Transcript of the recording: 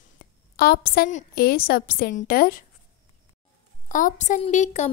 Option A sub centre, option B.